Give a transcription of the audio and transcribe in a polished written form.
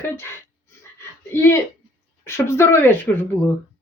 І щоб здоров'ячко ж було.